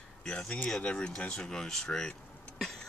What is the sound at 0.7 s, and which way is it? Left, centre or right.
Speech, centre.